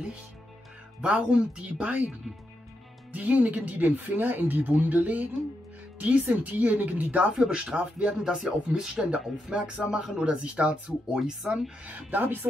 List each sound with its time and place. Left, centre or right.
1.0 s speech: right
7.3 s speech: right
8.2 s speech: centre
11.8 s speech: right